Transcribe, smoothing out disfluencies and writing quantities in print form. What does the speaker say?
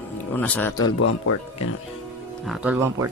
Una sa 12 1/4, ganun. 12 1/4.